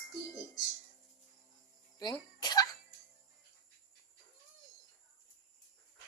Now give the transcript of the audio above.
PH. Pink.